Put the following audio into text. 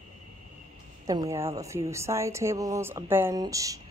Then we have a few side tables, a bench.